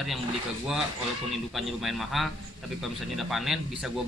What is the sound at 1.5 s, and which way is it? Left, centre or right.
A man's voice, centre.